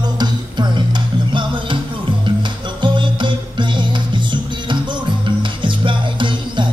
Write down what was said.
With your friend, your mama included. Throw on your favorite pants, get suited and booted. It's Friday night.